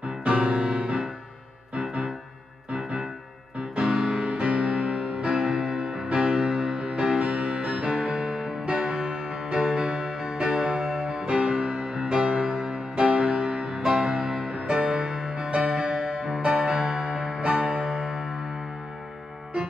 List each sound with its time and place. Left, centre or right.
0.0 s music: right
3.7 s music: right
5.3 s music: centre; by 13.7 s right
13.7 s music: centre
14.7 s music: right
16.3 s music: right